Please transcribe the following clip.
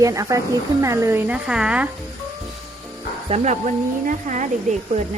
ยนอัลฟาทีขึ้นมาเลยนะคะ สำหรับวันนี้นะคะเด็กๆเปิด